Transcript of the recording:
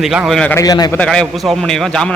சந்திக்கலாம். உங்களை கடையில் நான் இப்போ தான் கடையை புதுசாக ஓப்பன் பண்ணியிருக்கோம். ஜாமான்.